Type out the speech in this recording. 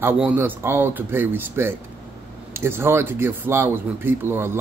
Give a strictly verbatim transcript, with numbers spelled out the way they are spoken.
I want us all to pay respect. It's hard to give flowers when people are alive.